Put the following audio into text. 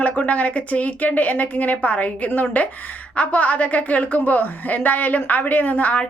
കൊണ്ട് അങ്ങനെയൊക്കെ ചെയ്യിക്കണ്ടേ എന്നൊക്കെ ഇങ്ങനെ പറയുന്നുണ്ട്. അപ്പോൾ അതൊക്കെ കേൾക്കുമ്പോൾ എന്തായാലും അവിടെ നിന്ന്.